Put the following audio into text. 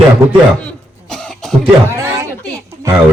കുത്തിയോ? കുത്തിയോ? ആ.